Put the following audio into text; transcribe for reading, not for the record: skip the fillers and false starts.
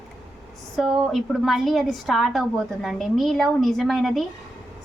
So ఇప్పుడు మళ్ళీ అది స్టార్ట్ అవబోతుందండి. మీ లవ్ నిజమైనది.